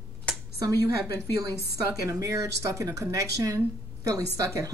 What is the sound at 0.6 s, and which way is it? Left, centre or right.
Speech, right.